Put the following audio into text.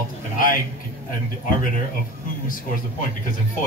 And I am the arbiter of who scores the point, because in foil.